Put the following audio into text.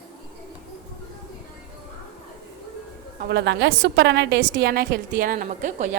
அவ்வளோதாங்க. சூப்பரான டேஸ்டியான ஹெல்த்தியான நமக்கு கொய்யா.